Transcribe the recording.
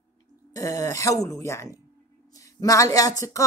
حوله يعني، مع الاعتقاد.